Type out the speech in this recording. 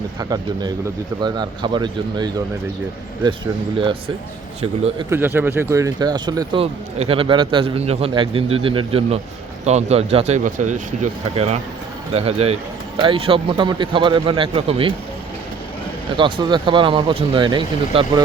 থাকার জন্য এগুলো দিতে পারেন। আর খাবারের জন্য এই ধরনের এই যে রেস্টুরেন্টগুলি আছে সেগুলো একটু যাচাই বাছাই করে নিতে হয়। আসলে তো এখানে বেড়াতে আসবেন যখন একদিন দুই দিনের জন্য, তখন তো আর যাচাই বাছাইয়ের সুযোগ থাকে না দেখা যায়। তাই সব মোটামুটি খাবারের মানে একরকমই। কক্সবাজার খাবার আমার পছন্দ হয় নাই, কিন্তু তারপরে।